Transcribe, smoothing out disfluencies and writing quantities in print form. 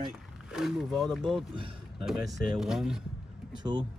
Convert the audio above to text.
Right, remove all the bolt. Like I said, 1, 2.